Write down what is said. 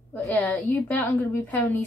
But yeah, you bet I'm going to be pairing these.